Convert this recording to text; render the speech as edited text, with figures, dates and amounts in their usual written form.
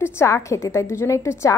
চা খেতে, তাই দুজনে একটু চা।